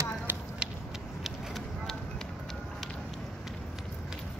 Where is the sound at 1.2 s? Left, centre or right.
Centre.